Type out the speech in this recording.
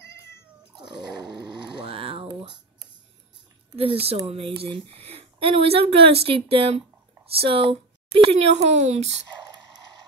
Oh, wow. This is so amazing. Anyways, I'm gonna escape them. So, be in your homes.